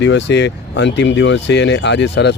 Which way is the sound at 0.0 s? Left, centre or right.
Left.